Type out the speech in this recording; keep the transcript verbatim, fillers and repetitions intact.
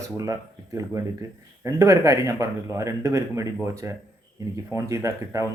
അസുഖമുള്ള വ്യക്തികൾക്ക് വേണ്ടിയിട്ട് രണ്ട് പേർ കാര്യം ഞാൻ പറഞ്ഞിട്ടുള്ളൂ. ആ രണ്ട് പേർക്കും വേണ്ടി ബോച്ചെ എനിക്ക് ഫോൺ ചെയ്താൽ കിട്ടാവുന്ന.